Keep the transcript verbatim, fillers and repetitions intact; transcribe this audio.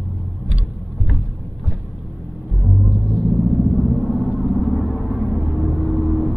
(no speech)